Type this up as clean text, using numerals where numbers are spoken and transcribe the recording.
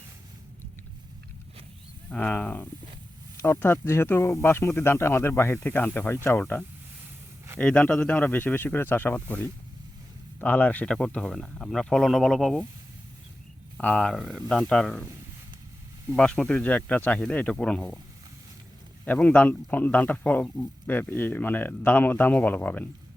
অর্থাৎ যেহেতু বাসমতি ধানটা আমাদের বাহির থেকে আনতে হয় চাউলটা, এই ধানটা যদি আমরা বেশি বেশি করে চাষাবাদ করি তাহলে আর সেটা করতে হবে না, আমরা ফলনও ভালো পাবো, আর ধানটার বাসমতির যে একটা চাহিদা এটা পূরণ হবো এবং ধানটার মানে দামও ভালো পাবেন।